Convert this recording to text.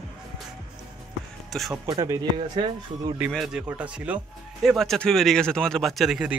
তো সব কটা বেরিয়ে গেছে, শুধু ডিমের যে কটা ছিল। এ বাচ্চা থুয়ে বেরিয়ে গেছে, তোমাদের বাচ্চা দেখে দিই।